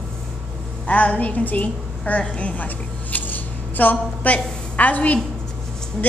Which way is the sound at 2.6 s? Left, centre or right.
Left.